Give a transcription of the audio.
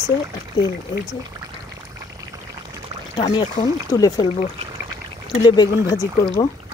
আর তেল, এই যে এটা আমি এখন তুলে ফেলবো, তুলে বেগুন ভাজি করব।